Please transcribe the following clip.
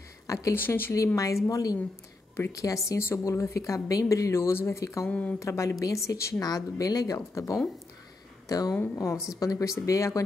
Aquele chantilly mais molinho, porque assim o seu bolo vai ficar bem brilhoso, vai ficar um trabalho bem acetinado, bem legal, tá bom? Então, ó, vocês podem perceber a